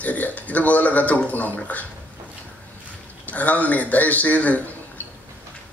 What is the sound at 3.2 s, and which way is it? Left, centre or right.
Speech, left.